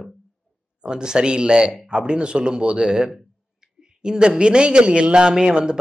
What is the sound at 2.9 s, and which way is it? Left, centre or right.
A man's voice, centre.